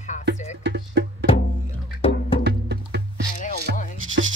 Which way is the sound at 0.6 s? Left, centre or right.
Right.